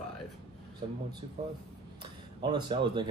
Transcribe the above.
7.25. Honestly, I was thinking.